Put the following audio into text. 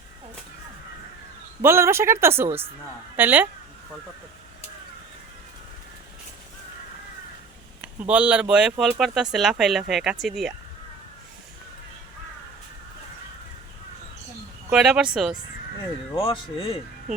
বল্লার বাসা কাটতাছোস? তাইলে বল্লার বয়ে ফল পারতাছে লাফাই লাফাই কাচি দিয়া। কয়টা পারছোস? রস।